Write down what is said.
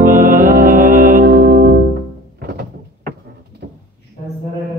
Isten szeretete.